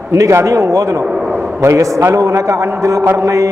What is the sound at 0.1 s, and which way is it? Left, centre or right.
A man's voice, right.